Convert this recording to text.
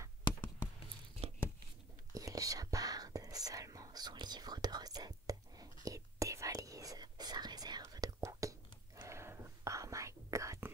Il chaparde seulement son livre de recettes et dévalise sa réserve de cookies. Oh my god.